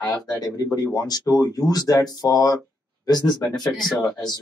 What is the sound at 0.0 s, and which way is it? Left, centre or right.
Speech, left.